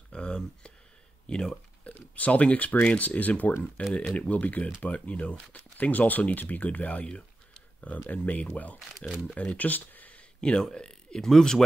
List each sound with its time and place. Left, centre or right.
0.1 s a sound: centre
1.3 s speech: centre
2.1 s speech: left
9.5 s speech: left
10.4 s speech: centre